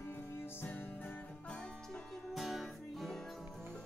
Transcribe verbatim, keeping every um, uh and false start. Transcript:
You said that I've taken one for you.